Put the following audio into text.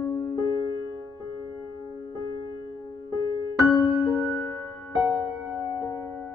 (no speech)